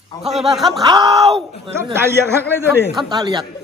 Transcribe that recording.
เขาเอิ้นว่าคำขาว คำตาเหลียกคักเลยตัวนี้ คำตาเหลียก